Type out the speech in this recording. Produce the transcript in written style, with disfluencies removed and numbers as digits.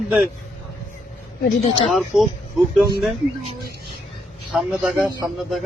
দে। আর বুক down দে। সামনে তাকা, সামনে তাকা।